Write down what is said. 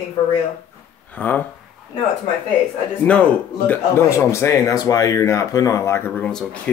For real. Huh? No, to my face. I just No, that's what I'm saying. That's why you're not putting on a lot, because we're going so.